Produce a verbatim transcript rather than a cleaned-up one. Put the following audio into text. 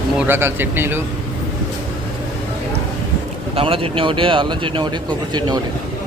మూడు రకాల చట్నీలు, టమాటా చట్నీ ఒకటి, అల్లం చట్నీ ఒకటి, కొబ్బరి చట్నీ ఒకటి.